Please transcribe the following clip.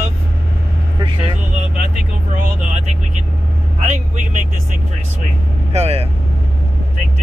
For sure. A little love, but I think overall though, I think we can make this thing pretty sweet. Hell yeah. I think.